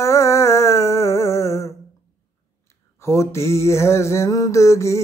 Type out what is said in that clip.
होती है जिंदगी।